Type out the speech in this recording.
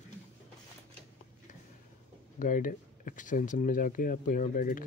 Guide extension में जाके आपको यहाँ पे एडिट।